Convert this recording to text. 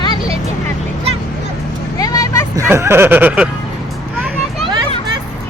हारले, me हारले. A bye, bus bus bus.